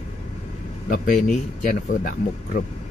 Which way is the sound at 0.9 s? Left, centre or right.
Left.